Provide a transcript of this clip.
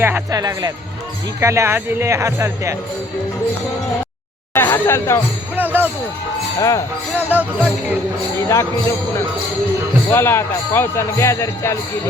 हसायला लागल्यात. इकाल्या आजीले हसाल त्या हसाल तो. कुणाला धावतो? हा. कुणाला धावतो सांग. ही दाखवी पुन्हा. बोला आता, पावसानं बेजारी चालू केली.